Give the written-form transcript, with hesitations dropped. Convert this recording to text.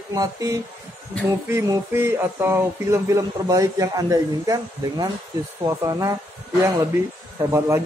Menikmati movie-movie atau film-film terbaik yang Anda inginkan dengan suasana yang lebih hebat lagi.